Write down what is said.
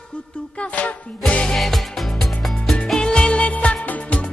Kutuka.